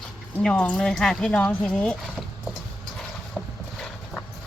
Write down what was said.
หยองเลยค่ะพี่น้องทีนี้